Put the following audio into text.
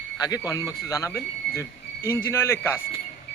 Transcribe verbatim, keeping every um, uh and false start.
আগে কমেন্ট বক্সে জানাবেন যে ইঞ্জিন অয়েলের কাজ কী।